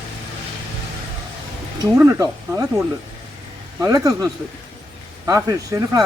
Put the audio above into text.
ചൂടുണ്ട് കേട്ടോ, നല്ല ചൂടുണ്ട്, നല്ല ക്രിസ്മസ്. ആ ഫിഷിന്.